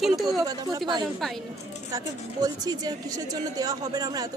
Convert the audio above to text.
কিন্তু প্রতিবাদ আমরা পাইনি। তাকে বলছি যে কিসের জন্য দেওয়া হবে না, আমরা এত।